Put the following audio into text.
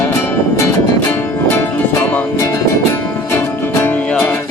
Durdu zaman, durdu dünya.